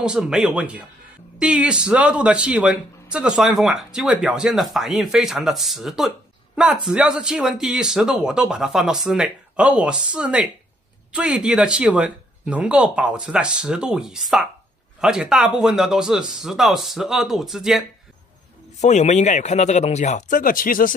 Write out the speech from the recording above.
是没有问题的。低于12度的气温，这个酸蜂啊就会表现的反应非常的迟钝。那只要是气温低于10度，我都把它放到室内，而我室内最低的气温能够保持在10度以上，而且大部分的都是10到12度之间。蜂友们应该有看到这个东西哈，这个其实是。